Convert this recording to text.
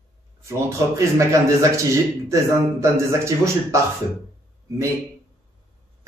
في l'entreprise ما كان ديزاكتيفوش ال pare-feu، mais.